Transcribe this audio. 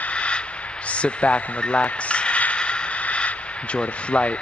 Sit back and relax. Enjoy the flight.